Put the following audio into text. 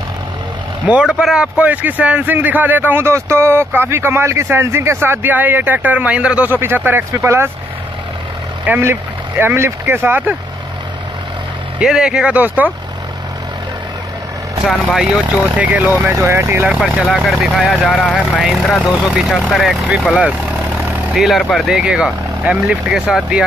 Mode पर आपको इसकी सेंसिंग दिखा देता हूं दोस्तों, काफी कमाल की सेंसिंग के साथ दिया है ये tractor Mahindra 275 XP plus M lift के साथ। ये देखेगा दोस्तों। किसान भाइयों, चौथे के लो में जो है टीलर पर चलाकर दिखाया जा रहा है महिंद्रा 275 XP plus tiller पर, देखिएगा एम लिफ्ट के साथ दिया।